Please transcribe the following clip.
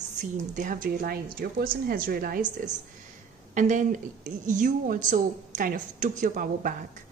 Seen, they have realized, your person has realized this. And then you also kind of took your power back.